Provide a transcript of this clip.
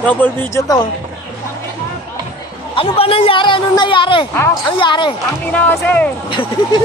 Double video to. Ano ba nangyari? Ano nangyari? Ha? Ang nangyari? Ang ina kasi.